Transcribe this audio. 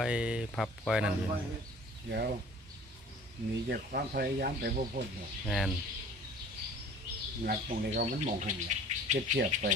อยพับค่อยนั่นอยู่ เดี๋ยวหนีจากความพยายามไปบ่พ้นหรอก แม่น หลักตรงนี้ก็มันมองหันแหละเทียบไป